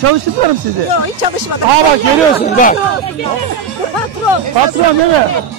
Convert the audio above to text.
Çalıştırdılar mı sizi? Yok, hiç çalışmadım. Aa bak görüyorsunuz bak. Patron. Patron değil mi?